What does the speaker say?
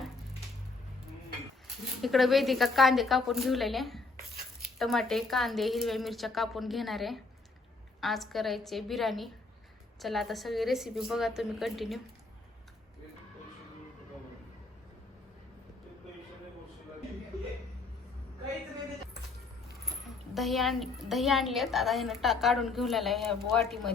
इकडं वेदिका कांदे कापून घेऊ लागले. टमाटे, कांदे, हिरव्या मिरच्या कापून घेणार आहे. आज करायचे बिर्याणी. चला, आता सगळी रेसिपी बघा तुम्ही कंटिन्यू. दही आणलेत. आता ह्यानं काढून घेऊ लागला ह्या वाटीमध्ये.